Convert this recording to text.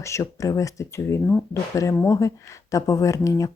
Щоб привести цю війну до перемоги та повернення.